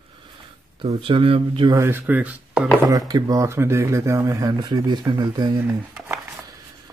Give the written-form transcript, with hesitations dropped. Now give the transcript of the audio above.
तो चलें अब जो है इसको एक तरफ रख के बॉक्स में देख लेते हैं हमें हैंड फ्री भी इसमें मिलते हैं या नहीं।